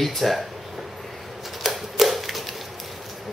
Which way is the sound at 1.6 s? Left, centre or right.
Centre.